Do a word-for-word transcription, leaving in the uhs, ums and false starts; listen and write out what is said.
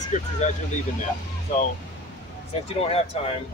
Scriptures as you're leaving that. So since you don't have time.